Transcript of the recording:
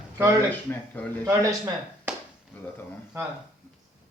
Körlük. Körleşme. Körleşme. Körleşme. Bu da tamam. Ha.